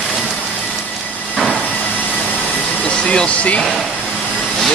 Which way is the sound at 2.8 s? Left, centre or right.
Centre.